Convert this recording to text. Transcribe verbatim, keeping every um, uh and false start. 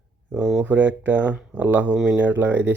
এবং উপরে একটা আল্লাহ মিনার লাগাই দিয়েছে।